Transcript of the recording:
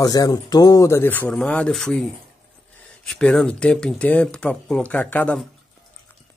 Elas eram toda deformadas, eu fui esperando tempo em tempo para colocar cada